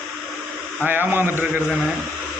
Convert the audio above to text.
நான் ஏமாந்துட்டு இருக்கிறதுன்னு.